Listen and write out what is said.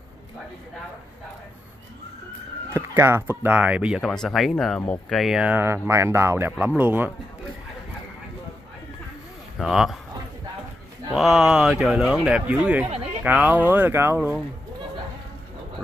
Thích Ca Phật Đài, bây giờ các bạn sẽ thấy là một cây mai anh đào đẹp lắm luôn á. Đó. Wow, trời lớn đẹp dữ vậy. Cao ơi là cao luôn.